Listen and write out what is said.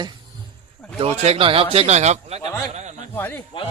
ดูเช็คหน่อยครับ เช็คหน่อยครับ ไหวดิ